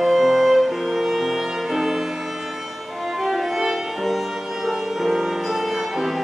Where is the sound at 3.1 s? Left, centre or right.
Centre.